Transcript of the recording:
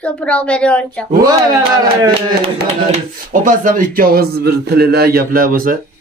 Ko'proq ber o'yinchoq. Voy, молодец. Opa, sizdan ikki og'iz bir tilaklar, gaplar bo'lsa.